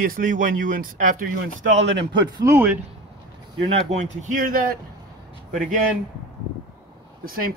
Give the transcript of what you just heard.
Obviously, after you install it and put fluid, you're not going to hear that. But again, the same.